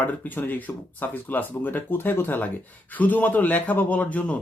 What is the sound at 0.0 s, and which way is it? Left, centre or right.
Speech, left.